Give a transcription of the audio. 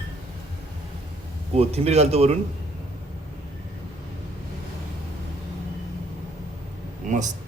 कोथिंबीर घालतो वरून. मस्त.